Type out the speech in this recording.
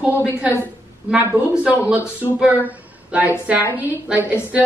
Cool because my boobs don't look super like saggy. Like it's still.